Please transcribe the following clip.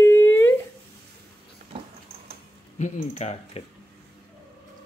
Kaget.